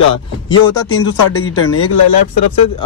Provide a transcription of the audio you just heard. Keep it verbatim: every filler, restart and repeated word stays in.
चार। ये होता है तीन सौ साठ डिग्री टर्न, एक लेफ्ट तरफ से।